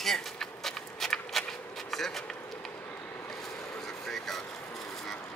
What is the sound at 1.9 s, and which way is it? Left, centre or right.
Speech, centre.